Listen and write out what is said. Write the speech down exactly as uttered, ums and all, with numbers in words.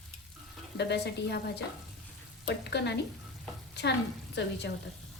डब्यासाठी ह्या भाज्या पटकन आणि छान चवीच्या होतात.